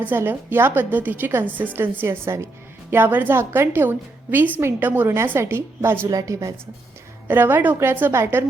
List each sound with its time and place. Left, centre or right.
0.0 s a woman's voice: right
6.1 s a woman's voice: right
7.3 s a woman's voice: right